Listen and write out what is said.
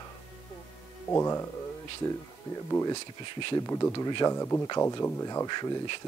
Ona işte bu eski püskü şey burada duracağına bunu kaldıralım da ya şuraya işte.